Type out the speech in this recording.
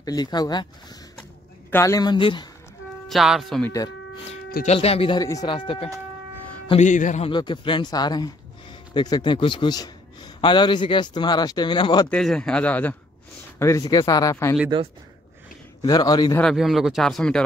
पे लिखा हुआ है काली मंदिर 400 मीटर। तो चलते हैं अभी इधर इस रास्ते पे। अभी इधर हम लोग के फ्रेंड्स आ रहे हैं, देख सकते हैं कुछ कुछ। आ जाओ ऋषिकेश, तुम्हारा स्टेमिना बहुत तेज है, आ जाओ आ जाओ। अभी ऋषिकेश आ रहा है फाइनली दोस्त इधर। और इधर अभी हम लोग को 400 मीटर।